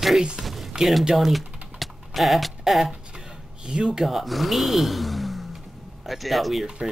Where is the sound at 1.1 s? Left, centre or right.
Centre.